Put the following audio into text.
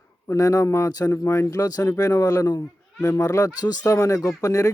నైనా మా ఇంట్లో చనిపోయిన వాళ్ళను మేము మరలా చూస్తామనే గొప్ప నిరీక్షణ.